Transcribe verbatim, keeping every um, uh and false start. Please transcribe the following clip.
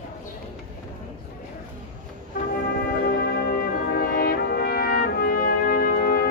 (no speech)